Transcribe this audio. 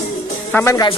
Sampean gak.